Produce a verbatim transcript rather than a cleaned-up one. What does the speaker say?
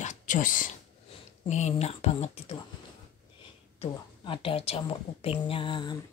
Jos, enak banget itu. Tuh ada jamur kupingnya.